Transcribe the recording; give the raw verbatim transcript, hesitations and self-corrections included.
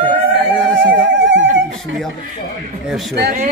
رشيده شوية غير شوية.